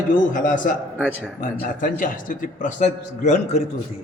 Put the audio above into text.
जेवू घाला असा. नाथांच्या हस्ते ते प्रसाद ग्रहण करीत होते.